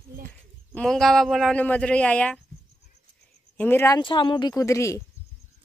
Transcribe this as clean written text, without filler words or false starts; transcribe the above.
मंगावा बनाउने मजरै आया। हेमी रान्छ मु भी कुदरी।